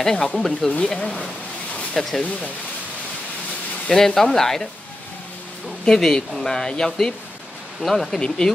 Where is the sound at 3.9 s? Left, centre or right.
Centre.